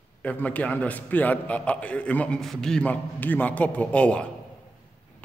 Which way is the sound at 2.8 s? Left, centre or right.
Left.